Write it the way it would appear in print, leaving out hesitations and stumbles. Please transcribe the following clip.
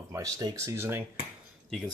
My steak seasoning. You can